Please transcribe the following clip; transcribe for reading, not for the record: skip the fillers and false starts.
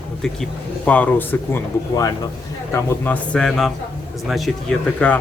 Такі пару секунд буквально. Там одна сцена, значить, є така.